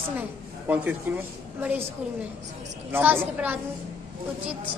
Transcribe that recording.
में। कौन से स्कूल में? बड़े स्कूल में। शासकीय प्राथमिक उचित।